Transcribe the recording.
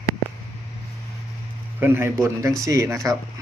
เพิ่นให้บนจังซี่นะครับ